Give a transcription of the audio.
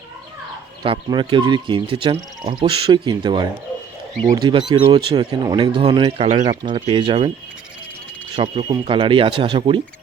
তো আপনারা কেউ যদি কিনতে চান অবশ্যই কিনতে পারেন। বর্দি পাখি রয়েছে এখানে, অনেক ধরনের কালারের আপনারা পেয়ে যাবেন, সব রকম কালারই আছে আশা করি।